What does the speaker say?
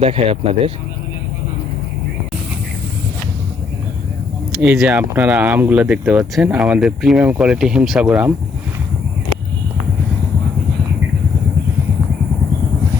দেখাই আপনাদের। এই যে আপনারা আমগুলো দেখতে পাচ্ছেন, আমাদের প্রিমিয়াম কোয়ালিটি হিমসাগর আম।